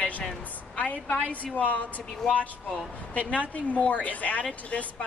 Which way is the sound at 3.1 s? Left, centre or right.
Left.